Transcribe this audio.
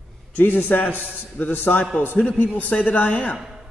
Jesus asks the disciples, "Who do people say that I am?"